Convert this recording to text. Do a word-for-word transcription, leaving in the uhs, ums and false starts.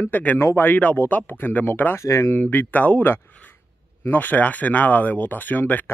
Que no va a ir a votar, porque en democracia, en dictadura, no se hace nada de votación descarada.